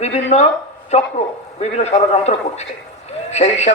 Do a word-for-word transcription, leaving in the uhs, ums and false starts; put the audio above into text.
বিভিন্ন চক্র বিভিন্ন ষড়যন্ত্র করছে। সেই হিসাবে।